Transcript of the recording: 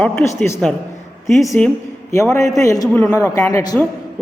Short list తీస్తారు. తీసి ఎవరైతే ఎలిజిబుల్ ఉన్నారో క్యాండిడేట్స్.